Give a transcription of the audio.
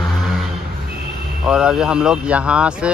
और अभी हम लोग यहाँ से।